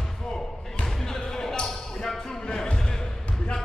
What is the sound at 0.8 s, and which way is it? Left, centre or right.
Basketball bounce, centre.